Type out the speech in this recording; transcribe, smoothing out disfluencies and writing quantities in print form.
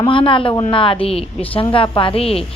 బ్రాహ్మణాలు ఉన్న అది విషంగా పారి.